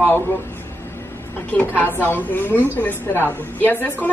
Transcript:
Algo aqui em casa ontem muito inesperado. E às vezes quando